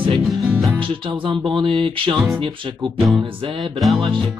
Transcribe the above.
Tak krzyczał z ambony ksiądz nieprzekupiony. Zebrała się.